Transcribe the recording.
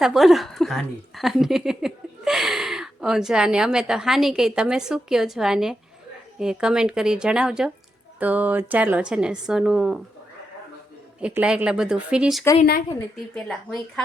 બોલો. હાની. હાની. ઓ જો, આને અમે તો હાની કહી, તમે શું કહો છો આને એ કમેન્ટ કરી જણાવજો. તો ચાલો છે ને, સોનું એકલા એકલા બધું ફિનિશ કરી નાખે ને તે પહેલાં હું ખા.